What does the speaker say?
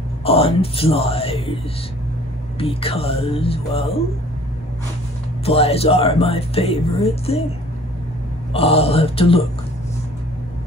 On flies. Because, well, flies are my favorite thing. I'll have to look.